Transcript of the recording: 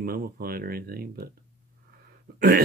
Mummified or anything, but.